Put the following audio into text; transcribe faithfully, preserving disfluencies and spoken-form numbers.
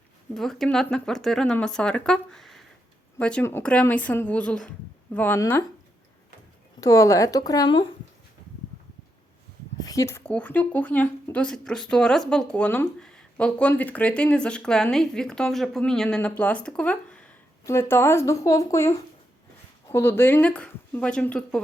Двохкімнатна квартира на Масарика. Бачимо окремий санвузол, ванна, туалет окремо. Вхід в кухню. Кухня досить простора з балконом. Балкон відкритий, не зашклений, вікно вже поміняне на пластикове, плита з духовкою, холодильник. Бачимо тут.